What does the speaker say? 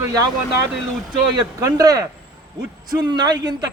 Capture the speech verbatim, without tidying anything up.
ಯಾವನಾದ್ರೂ ಇಲ್ಲಿ ಹುಚ್ಚೋ ಎತ್ಕೊಂಡ್ರೆ ಹುಚ್ಚು ನಾಯಿಗಿಂತ.